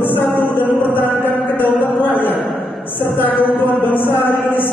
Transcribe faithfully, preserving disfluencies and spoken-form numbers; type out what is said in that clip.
Bersatu dan mempertahankan kedaulatan rakyat serta keutuhan bangsa hari ini.